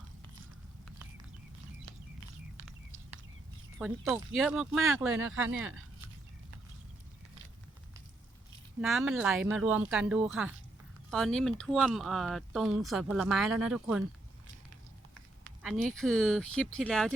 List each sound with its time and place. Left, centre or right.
3.8 s speech: centre
8.8 s speech: centre
15.6 s speech: centre